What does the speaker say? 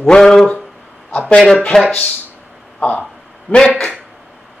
World a better place 啊，make。